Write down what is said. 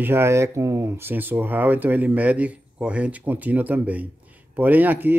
Já é com sensor Hall, então ele mede corrente contínua também. Porém aqui